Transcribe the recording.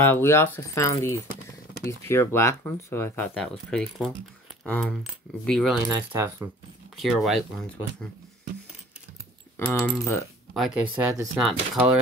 We also found these pure black ones, so I thought that was pretty cool. It'd be really nice to have some pure white ones with them. But like I said, it's not the color.